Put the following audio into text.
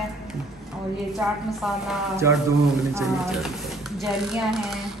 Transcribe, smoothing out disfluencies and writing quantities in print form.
और ये चाट मसाला, चाट दो होनी चाहिए, जेलियाँ हैं।